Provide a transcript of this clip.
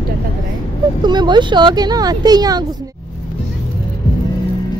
डर लग रहा है। तुम्हें बहुत शौक है ना आते ही यहाँ घुसने।